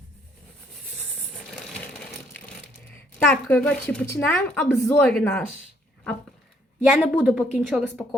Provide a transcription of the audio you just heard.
Так, коротше, починаємо обзор наш. Я не буду поки нічого розпаковувати.